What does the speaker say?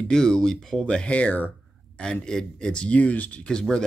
Do, we pull the hair and it's used because where the